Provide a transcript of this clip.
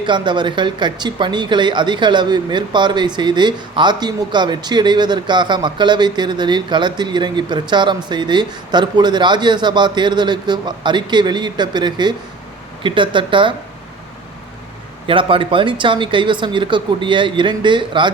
விஜயகாந்த் அவர்கள் கட்சி பணிகளை அதிக அளவு மேற்பார்வை செய்து அதிமுக வெற்றியடைவதற்காக மக்களவைத் தேர்தலில் களத்தில் இறங்கி பிரச்சாரம் செய்து தற்பொழுது ராஜ்யசபா தேர்தலுக்கு அறிக்கை வெளியிட்ட பிறகு கிட்டத்தட்ட எடப்பாடி பழனிசாமி கைவசம் இருக்கக்கூடிய இரண்டு.